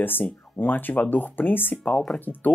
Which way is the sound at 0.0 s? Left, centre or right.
Left.